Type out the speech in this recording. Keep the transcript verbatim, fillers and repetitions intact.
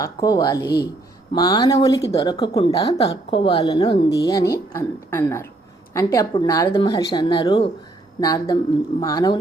దాక్కోవాలి, మానవులకి దొరకకుండా దాక్కోవాలని ఉంది అని అన్నారు. అంటే అప్పుడు నారద మహర్షి అన్నారు, నారద మానవులు.